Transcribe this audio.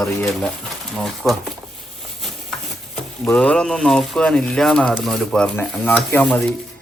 അറിയല്ല, നോക്കുക. വേറൊന്നും നോക്കുവാനില്ല എന്നായിരുന്നു ഓല് പറഞ്ഞേ. അങ്ങാക്കിയാൽ മതി.